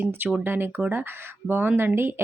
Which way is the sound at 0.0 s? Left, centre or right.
Right.